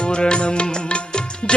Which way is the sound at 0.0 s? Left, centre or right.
Left.